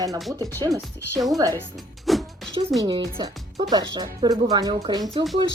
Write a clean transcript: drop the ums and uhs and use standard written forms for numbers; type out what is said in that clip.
Набути чинності ще у вересні. Що змінюється? По-перше, перебування українців у Польщі.